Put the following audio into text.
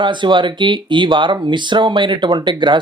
రాశి వారికి ఈ వారం మిశ్రమమైనటువంటి గ్రహ